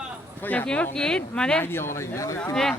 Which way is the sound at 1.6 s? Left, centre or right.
Left.